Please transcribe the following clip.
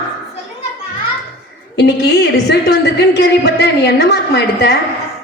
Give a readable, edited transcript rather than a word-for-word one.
சொல்லுங்கப்பா. இன்னைக்கு ரிசல்ட் வந்திருக்குன்னு கேள்விப்பட்டேன். நீ என்ன மார்க்மா எடுத்த?